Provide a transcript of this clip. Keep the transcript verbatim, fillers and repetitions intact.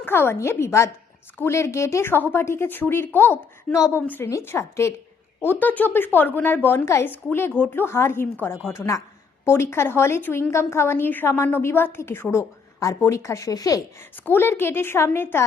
খাওয়া নিয়ে বিবাদ, স্কুলের গেটে সহপাঠীকে ছুরির কোপ নবম শ্রেণীর ছাত্রের। উত্তর চব্বিশ পরগনার বনগাঁয় স্কুলে ঘটল হাড়হিম করা ঘটনা। পরীক্ষার হলে চুইংগাম খাওয়া নিয়ে সামান্য বিবাদ থেকে শুরু, আর পরীক্ষা শেষে স্কুলের গেটের সামনে তার।